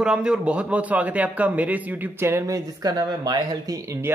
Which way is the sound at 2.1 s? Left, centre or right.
Right.